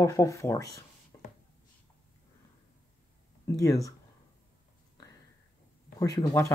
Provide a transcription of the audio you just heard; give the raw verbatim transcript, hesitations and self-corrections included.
Powerful force. Yes. Of course, you can watch.